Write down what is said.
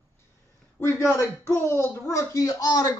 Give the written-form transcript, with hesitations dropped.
We've got a gold rookie autograph.